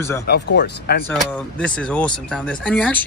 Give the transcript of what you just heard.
Of course. And so this is awesome to have this. And you actually